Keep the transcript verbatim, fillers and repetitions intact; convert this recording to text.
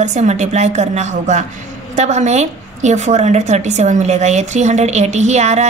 से मल्टीप्लाई करना होगा, तब हमें ये four hundred thirty seven मिलेगा। ये three hundred eighty ही आ रहा।